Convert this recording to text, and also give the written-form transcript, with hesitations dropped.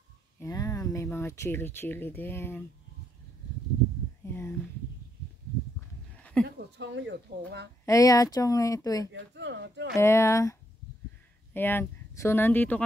Ayan, may mga chili-chili din. Ayan. 那个葱有头吗？ Ay, 葱 ito eh. 有这种。 Kaya, ayan. So, nandito.